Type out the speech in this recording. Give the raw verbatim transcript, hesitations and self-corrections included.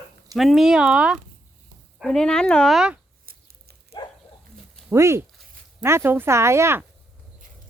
มันมีเหรอ อยู่ในนั้นเหรอ อุ้ย น่าสงสัยอ่ะ